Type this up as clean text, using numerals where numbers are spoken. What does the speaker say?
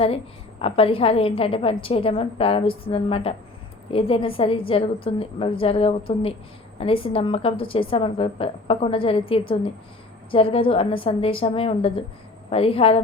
సరే ఆ పరిహారం ఏంటంటే పని చేయడం అని ప్రారంభిస్తుంది అనమాట. ఏదైనా సరే జరుగుతుంది, మనకు జరగవుతుంది అనేసి నమ్మకంతో చేస్తామనుకో తప్పకుండా జరిగి తీరుతుంది. జరగదు అన్న సందేశమే ఉండదు. పరిహారం.